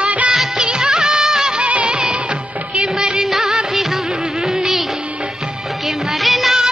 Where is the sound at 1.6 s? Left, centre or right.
Right.